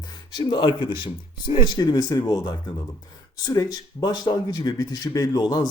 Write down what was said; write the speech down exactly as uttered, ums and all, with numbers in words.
Şimdi arkadaşım, süreç kelimesine bir odaklanalım. Süreç, başlangıcı ve bitişi belli olan